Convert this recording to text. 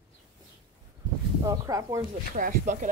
Oh crap, where's the trash bucket?